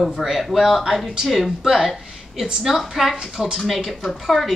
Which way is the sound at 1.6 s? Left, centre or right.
Centre.